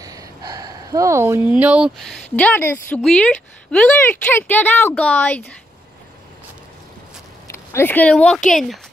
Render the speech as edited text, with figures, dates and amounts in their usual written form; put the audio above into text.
Oh no, that is weird. We're gonna check that out, guys. Let's gonna walk in.